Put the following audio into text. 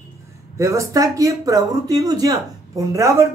વ્યવસ્થાકીય પ્રવૃત્તિનું જ્યાં પુનરાવર્તન.